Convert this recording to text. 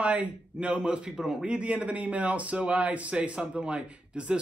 I know most people don't read the end of an email, so I say something like, does this